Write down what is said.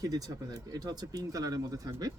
দিচ্ছি আপনাদেরকে। এটা হচ্ছে পিঙ্ক কালারের মধ্যে থাকবে।